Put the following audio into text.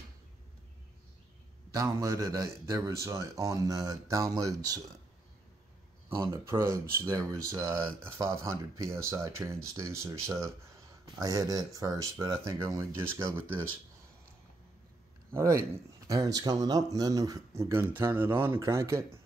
Downloaded, there was on downloads on the probes, there was a 500 PSI transducer, so I hit it first, but I think I'm going to just go with this. All right, Aaron's coming up, and then we're going to turn it on and crank it.